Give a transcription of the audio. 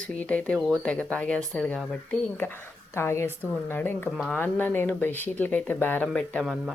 Sweet అయితే ఓ తెగ తాగేస్తాడు కాబట్టి ఇంకా తాగేస్తూ ఉన్నాడు. ఇంకా మా అన్న నేను బెడ్షీట్లకి అయితే బేరం పెట్టామన్నమాట.